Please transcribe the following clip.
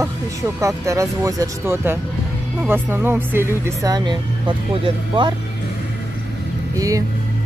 Еще как-то развозят что-то. Ну, в основном все люди сами подходят в бар и